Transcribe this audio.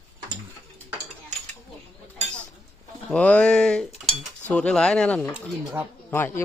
โอ้ย สูตรหลายๆ แน่นั่น อิ่มครับ น้อย